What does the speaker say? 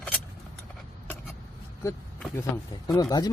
끝. 이 상태. 그러면 마지막.